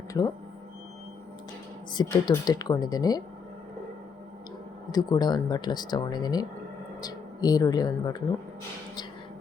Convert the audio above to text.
ಬಟ್ಲು ಸಿಪ್ಪೆ ತುರಿದಿಟ್ಕೊಂಡಿದ್ದೀನಿ. ಇದು ಕೂಡ ಒಂದು ಬಟ್ಲಷ್ಟು ತೊಗೊಂಡಿದ್ದೀನಿ. ಈರುಳ್ಳಿ ಒಂದು ಬಟ್ಲು.